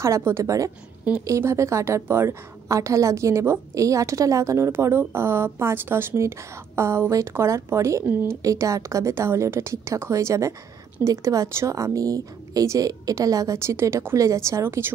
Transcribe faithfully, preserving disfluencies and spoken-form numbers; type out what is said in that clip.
খারাপ হতে পারে। এইভাবে কাটার পর আঠা লাগিয়ে নেব। এই আঠাটা লাগানোর পরও পাঁচ দশ মিনিট ওয়েট করার পরই এইটা আটকাবে, তাহলে ওটা ঠিকঠাক হয়ে যাবে। দেখতে পাচ্ছ আমি এই যে এটা লাগাচ্ছি, তো এটা খুলে যাচ্ছে। আরও কিছু।